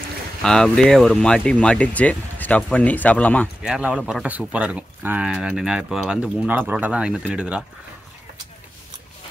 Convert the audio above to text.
அப்படியே ஒரு மாட்டி மாட்டிச்சு ஸ்டஃப் பண்ணி சாப்பிட்லாமா? கேரளாவில் பரோட்டா சூப்பராக இருக்கும். நான் இப்போ வந்து 3 நாளாக பரோட்டா தான் அதிகமாக தின்னுட்டு இருக்கிறா.